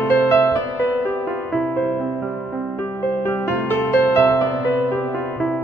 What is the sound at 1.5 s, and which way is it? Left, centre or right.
Music, left.